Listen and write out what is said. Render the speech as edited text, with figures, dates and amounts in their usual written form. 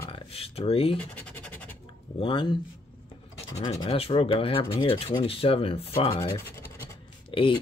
3, 1. All right, last row got to happen here. 27, 5, 8.